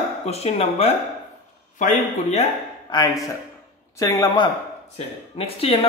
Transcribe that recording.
Question number 5க்குரிய answer. சரிங்களாம்மா? சரி, next என்ன?